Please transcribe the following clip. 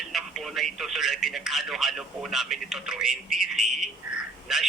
Lang po na ito, sir, ay pinaghalo-halo po namin ito through NTC,